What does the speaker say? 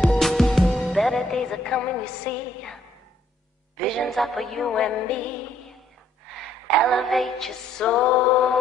Better days are coming, you see. Visions are for you and me. Elevate your soul.